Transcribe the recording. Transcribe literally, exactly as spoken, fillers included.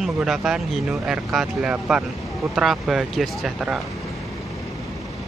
Menggunakan Hino R K delapan Putra Bahagia Sejahtera.